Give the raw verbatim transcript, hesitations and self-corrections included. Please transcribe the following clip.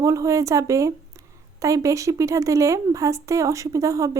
হয়ে যাবে, তাই বেশি পিঠা দিলে ভাজতে অসুবিধা হবে।